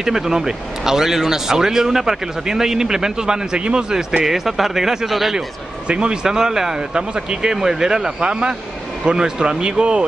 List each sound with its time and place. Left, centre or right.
0.0 s speech: centre; by 4.2 s right
4.2 s speech: centre
5.9 s a man's voice: right
6.2 s speech: centre